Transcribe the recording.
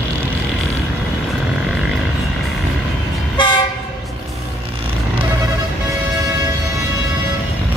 (no speech)